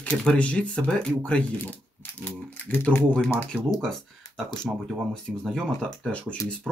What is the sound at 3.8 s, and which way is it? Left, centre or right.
Speech, centre.